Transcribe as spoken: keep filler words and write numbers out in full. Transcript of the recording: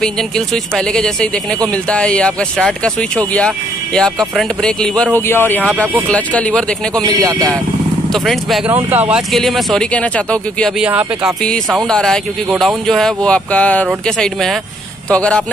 Engine kill switch पहले के जैसे ही देखने को मिलता है। ये आपका स्टार्ट का स्विच हो गया, ये आपका front brake liver हो गया और यहाँ पे आपको क्लच का लीवर देखने को मिल जाता है। तो फ्रेंड्स, बैकग्राउंड का आवाज़ के लिए मैं सॉरी कहना चाहता हूँ क्योंकि अभी यहाँ पे काफ़ी साउंड आ रहा है, क्योंकि गोडाउन जो है वो आपका रोड के साइड में है। तो अगर आपने